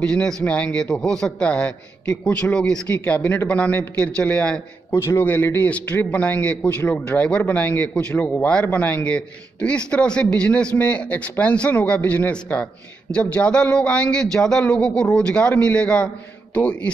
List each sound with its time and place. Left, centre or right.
0.0 s a man's voice: centre
4.9 s a man's voice: left